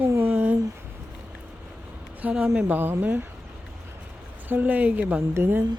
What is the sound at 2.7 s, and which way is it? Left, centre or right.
Speech, right.